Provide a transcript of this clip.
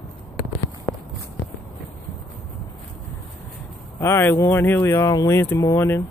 All right, Warren, here we are on Wednesday morning.